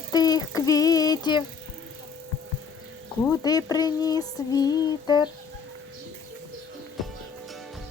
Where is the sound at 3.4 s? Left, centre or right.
Centre.